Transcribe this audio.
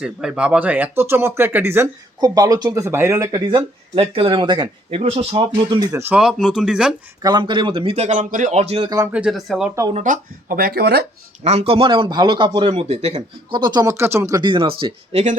ভাই ভাবা যায় এত চমৎকার একটা ডিজাইন, খুব ভালো চলতেছে, ভাইরাল একটা ডিজাইন লাইট কালারের মধ্যে। দেখেন এগুলো সব নতুন ডিজাইন, সব নতুন ডিজাইন কালামকারীর মধ্যে, মিতা কালামকারী, অরিজিনাল কালামকারী, যেটা সেলোয়ারটা ওনাটা হবে একেবারে আনকমন এবং ভালো কাপড়ের মধ্যে। দেখেন কত চমৎকার চমৎকার ডিজাইন আসছে এখান।